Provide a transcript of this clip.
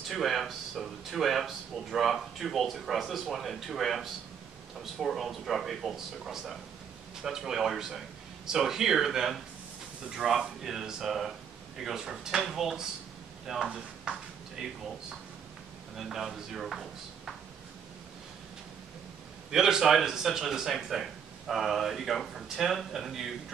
2 amps, so the 2 amps will drop 2 volts across this one, and 2 amps times 4 ohms will drop 8 volts across that one. That's really all you're saying. So here, then, the drop is, it goes from 10 volts down to 8 volts, and then down to 0 volts. The other side is essentially the same thing. You go from 10, and then you